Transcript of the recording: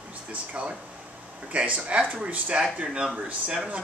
Use this color. Okay, so after we've stacked our numbers, 700.